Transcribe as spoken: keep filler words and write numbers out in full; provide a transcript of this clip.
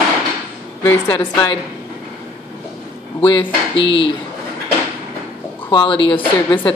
Very satisfied with the quality of service at